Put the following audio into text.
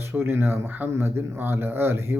Resulina Muhammedin ve ala alihi.